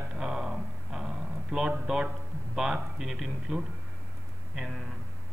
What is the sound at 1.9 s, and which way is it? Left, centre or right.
A man's voice, centre.